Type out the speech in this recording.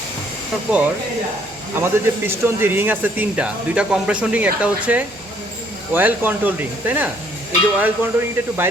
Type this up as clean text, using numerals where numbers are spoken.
তারপর আমাদের যে পিস্টন যে রিং আছে তিনটা, দুইটা কম্প্রেশন রিং, একটা হচ্ছে oil control ring, তাই না? এই যে অয়েল কন্ট্রোল রিংটা একটু বাইরে।